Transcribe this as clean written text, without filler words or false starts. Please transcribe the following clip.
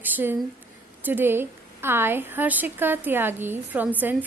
Today, I, Harshika Tyagi from St.